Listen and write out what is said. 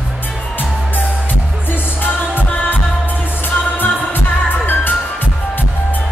Het is allemaal voor mij.